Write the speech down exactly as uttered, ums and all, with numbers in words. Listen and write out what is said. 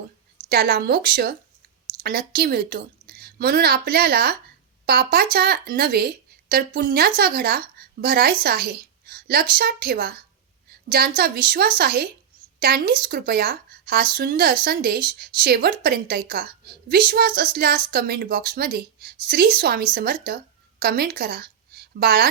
त्याला मोक्ष नक्की मिळतो. म्हणून आपल्याला पापाच्या नव्हे तर पुण्याचा घडा भरायचा आहे. लक्षात ठेवा, ज्यांचा विश्वास आहे त्यांनीच कृपया हा सुंदर संदेश शेवटपर्यंत ऐका. विश्वास असल्यास कमेंट बॉक्समध्ये श्री स्वामी समर्थ कमेंट करा. बाळा.